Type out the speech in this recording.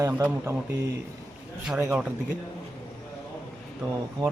আমরা মোটামুটি 11:30টার দিকে। তো খবর।